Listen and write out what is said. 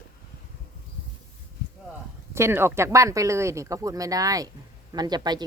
เช่นออกจากบ้านไปเลยนี่ก็พูดไม่ได้ มันจะไปจ